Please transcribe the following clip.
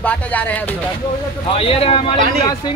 बांटे जा रहे हैं अभी तक। हाँ, ये रहे हमारे युवराज सिंह।